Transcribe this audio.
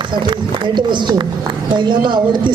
साठी भेटवस्तू, महिलांना आवडती.